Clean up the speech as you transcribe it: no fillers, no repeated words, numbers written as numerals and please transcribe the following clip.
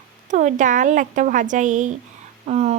তো ডাল একটা ভাজা এই।